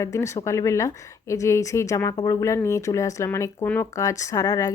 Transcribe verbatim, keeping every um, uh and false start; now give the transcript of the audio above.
একদিন সকালবেলা এই যে এই সেই জামা কাপড়গুলো নিয়ে চলে আসলাম, মানে কোনো কাজ সারার আগে।